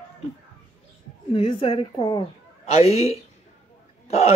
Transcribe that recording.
Misericórdia. Aí, tá.